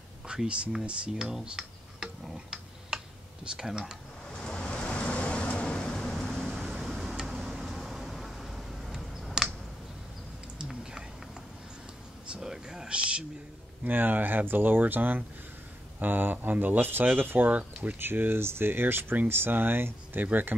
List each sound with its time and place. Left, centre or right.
0.3 s speech: centre
1.1 s tick-tock: centre
3.5 s speech: centre
4.4 s waves: centre
4.6 s vehicle: left; by 6.5 s centre
6.6 s a sound: centre
10.6 s a sound: centre
12.4 s a sound: centre
13.8 s speech: right